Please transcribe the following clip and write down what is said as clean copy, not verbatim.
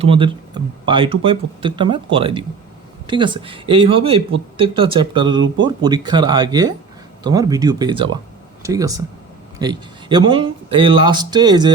তোমাদের পাই টু পাই প্রত্যেকটা ম্যাথ করাই দিব, ঠিক আছে? এইভাবে এই প্রত্যেকটা চ্যাপ্টারের উপর পরীক্ষার আগে তোমার ভিডিও পেয়ে যাবা, ঠিক আছে? এই এবং এই লাস্টে এই যে।